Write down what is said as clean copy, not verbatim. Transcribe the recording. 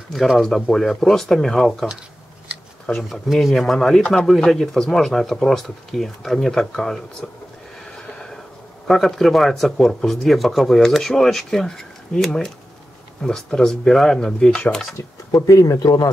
Гораздо более просто. Мигалка, скажем так, менее монолитно выглядит. Возможно, это просто такие, а мне так кажется. Как открывается корпус? Две боковые защелочки, и мы разбираем на две части. По периметру у нас